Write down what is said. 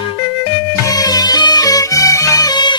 (no speech)